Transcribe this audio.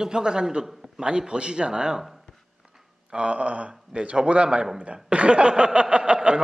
평가사님도 많이 버시잖아요. 네, 저보다 많이 봅니다. 그건.